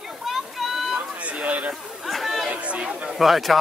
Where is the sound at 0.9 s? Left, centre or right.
Centre.